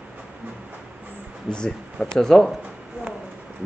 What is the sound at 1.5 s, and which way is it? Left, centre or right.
Speech, centre.